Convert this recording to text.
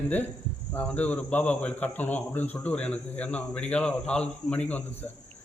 நான் வந்து ஒரு பாபா கோயில் கட்டணும் அப்படின்னு சொல்லிட்டு ஒரு எனக்கு எண்ணம் வெடிகாலம் ஒரு 4 மணிக்கு வந்தது சார்.